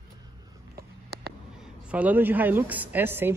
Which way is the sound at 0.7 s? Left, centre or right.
Right.